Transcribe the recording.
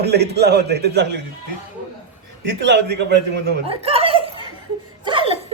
म्हणलं इथं लावत आहे, इथं चांगली दिसते. इथं लावते कपड्याची मधोमध. काय चाल.